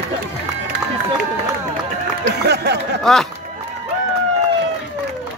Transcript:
Ah.